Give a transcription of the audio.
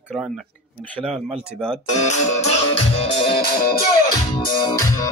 انك من خلال multipad.